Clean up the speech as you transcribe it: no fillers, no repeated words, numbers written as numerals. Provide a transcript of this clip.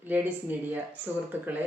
Ladies media സുഹൃത്തുക്കളെ.